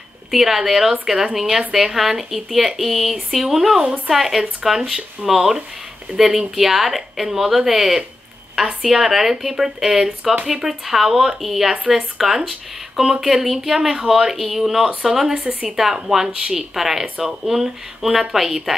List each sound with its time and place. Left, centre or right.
0.3 s speech: centre
9.0 s speech: centre
15.3 s speech: right
15.7 s speech: centre